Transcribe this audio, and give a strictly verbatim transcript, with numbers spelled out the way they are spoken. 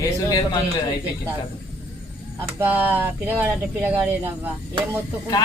Case లేదు, మందు లేదు, అయిపోయింది కదా. అబ్బా, పిల్లగాడంటే పిల్లగాడేనవ్వా, ఏం మొత్తుకు.